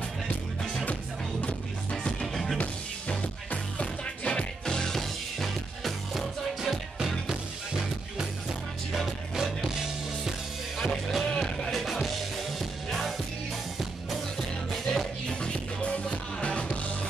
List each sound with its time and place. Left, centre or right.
1.4 s music: left; by 6.2 s centre
6.6 s music: centre
9.3 s music: centre
10.8 s music: centre
11.2 s music: centre
11.7 s music: centre
14.9 s music: centre
15.5 s music: left